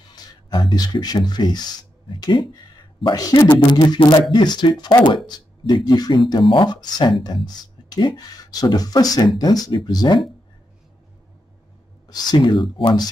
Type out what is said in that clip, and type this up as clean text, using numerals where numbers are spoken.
Description phase. Okay, but here they don't give you like this straightforward. They give you in terms of sentence. Okay, so the first sentence represent one.